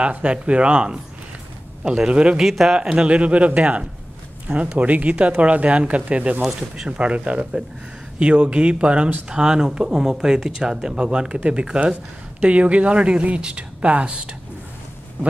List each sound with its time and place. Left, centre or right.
0.0 s a woman's voice: right
2.4 s speech: centre
2.8 s a woman's voice: centre
6.4 s speech: centre
7.0 s a woman's voice: right